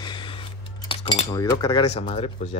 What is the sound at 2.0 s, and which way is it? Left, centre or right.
Speech, left.